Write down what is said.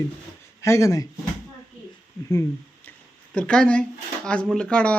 आहे का नाही? तर काय नाही, आज म्हणलं काढा.